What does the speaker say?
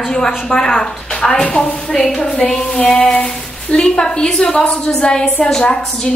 Eu acho barato. Aí comprei também limpa-piso, eu gosto de usar esse Ajax de